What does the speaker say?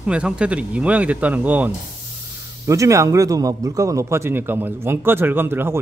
상태들이 이 모양이 됐다는 건 요즘에 안 그래도 막 물가가 높아지니까 뭐 원가 절감들을 하고.